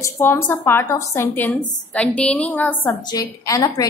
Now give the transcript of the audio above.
Which forms a part of sentence containing a subject and a